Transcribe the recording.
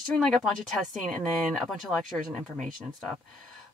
Doing like a bunch of testing and then a bunch of lectures and information and stuff.